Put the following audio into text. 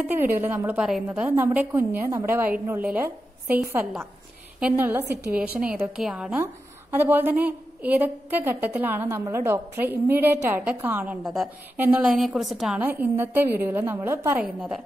ഇന്നത്തെ വീഡിയോയിൽ നമ്മൾ പറയുന്നത് നമ്മുടെ കുഞ്ഞ് നമ്മുടെ വയറ്റിനുള്ളിൽ സേഫ് അല്ല എന്നുള്ള സിറ്റുവേഷൻ ഏതൊക്കെയാണ്, അതുപോലെ തന്നെ ഏതൊക്കെ ഘട്ടത്തിലാണ് നമ്മൾ ഡോക്ടറെ ഇമ്മീഡിയറ്റ് ആയിട്ട് കാണേണ്ടത് എന്നുള്ളതിനെ കുറിച്ചിട്ടാണ് ഇന്നത്തെ വീഡിയോയിൽ നമ്മൾ പറയുന്നത്.